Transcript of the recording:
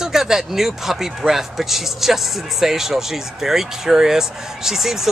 Still got that new puppy breath, but she's just sensational. She's very curious. She seems to